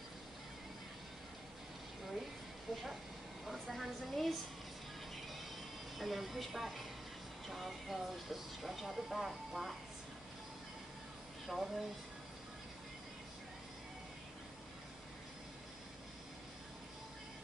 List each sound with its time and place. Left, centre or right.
2.7 s speech: centre
5.9 s speech: centre
11.4 s speech: centre